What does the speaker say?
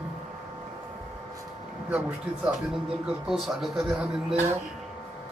या गोष्टीचं अभिनंदन करतो. स्वागतार्ह हा निर्णय आहे.